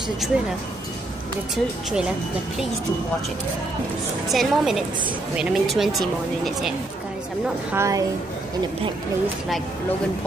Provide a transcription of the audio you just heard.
The trailer, the third trailer, but please do watch it. 10 more minutes. Wait, I mean 20 more minutes, yeah. Guys, I'm not high in a packed place like Logan Paul.